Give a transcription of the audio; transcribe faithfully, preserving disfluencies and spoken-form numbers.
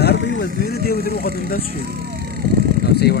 یار بھائی وزنه دی ودرو ختم دس شي. او صحیح.